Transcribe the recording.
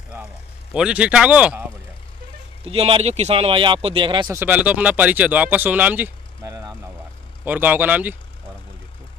और जी ठीक ठाक हो? हाँ बढ़िया। तो जी हमारे जो किसान भाई आपको देख रहे हैं, सबसे पहले तो अपना परिचय दो। आपका शुभ नाम जी? मेरा नाम नवाज। और गांव का नाम जी? औरंगपुर।